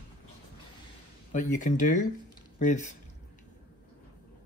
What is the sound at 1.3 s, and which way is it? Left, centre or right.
Speech, left.